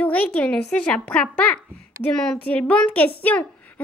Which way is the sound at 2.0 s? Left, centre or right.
Left.